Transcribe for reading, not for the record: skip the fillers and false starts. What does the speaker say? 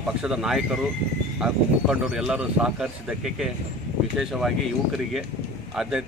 ಪಕ್ಷದ ನಾಯಕರು ಹಾಗೂ ಮುಖಂಡರು ಎಲ್ಲರೂ ಸಹಕರಿಸಿದ್ದಕ್ಕೆ ವಿಶೇಷವಾಗಿ ಯುವಕರಿಗೆ ಆದ್ಯತೆ.